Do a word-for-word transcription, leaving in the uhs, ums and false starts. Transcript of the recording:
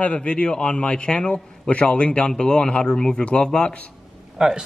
I have a video on my channel, which I'll link down below, on how to remove your glove box. All right.